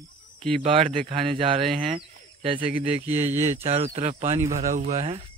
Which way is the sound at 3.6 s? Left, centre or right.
Right.